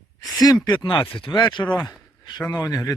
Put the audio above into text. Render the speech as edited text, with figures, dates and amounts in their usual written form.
7:15 вечора, шановні глядачі.